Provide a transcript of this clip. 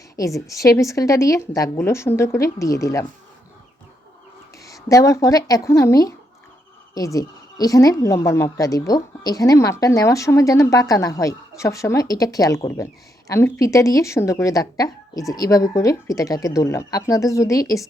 এই যে শেপ স্কেলটা দিয়ে দাগগুলো সুন্দর করে দিয়ে দিলাম। দেওয়ার পরে এখন আমি এই যে এখানে লম্বার মাপটা দিব। এখানে মাপটা নেওয়ার সময় যেন বাঁকা না হয়, সবসময় এটা খেয়াল করবেন। আমি ফিতা দিয়ে সুন্দর করে দাগটা এই যে এভাবে করে ফিতাটাকে ধরলাম। আপনাদের যদি